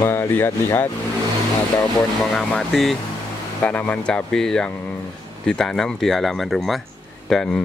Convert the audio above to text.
Melihat-lihat ataupun mengamati tanaman cabai yang ditanam di halaman rumah, dan